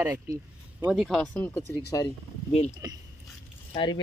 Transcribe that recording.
रखी। वो दिखा संत कचरी की सारी बेल, सारी बेल।